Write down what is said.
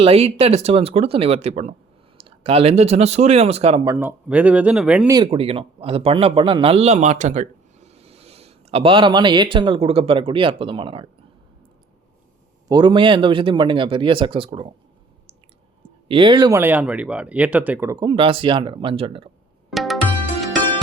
லைட்டாக டிஸ்டர்பன்ஸ் கொடுத்து நிவர்த்தி பண்ணும். காலைல எழுந்திரிச்சோன்னா சூரிய நமஸ்காரம் பண்ணணும். வெது வெதுன்னு வெந்நீர் குடிக்கணும். அது பண்ண பண்ண நல்ல மாற்றங்கள், அபாரமான ஏற்றங்கள் கொடுக்கப்பெறக்கூடிய அற்புதமான நாள். பொறுமையாக எந்த விஷயத்தையும் பண்ணுங்கள், பெரிய சக்ஸஸ் கொடுக்கும். ஏழுமலையான் வழிபாடு ஏற்றத்தை கொடுக்கும். ராசியா நிறம் மஞ்சள் நிறம்.